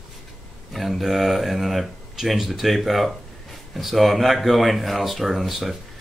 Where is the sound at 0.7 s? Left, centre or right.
Centre.